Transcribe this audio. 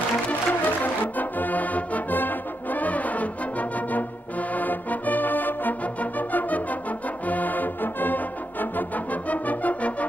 (no speech)